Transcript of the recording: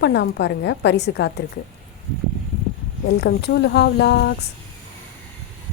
பண்ணாமல் பாருங்கள், பரிசு காத்திருக்கு. Welcome to Luha vlogs.